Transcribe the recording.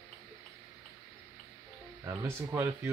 I'm missing quite a few